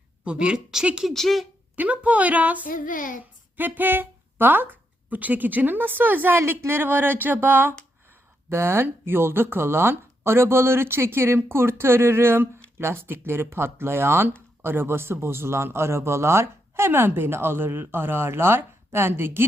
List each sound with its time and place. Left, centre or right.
0.3 s a woman's voice: centre
1.0 s speech: centre
1.7 s a woman's voice: right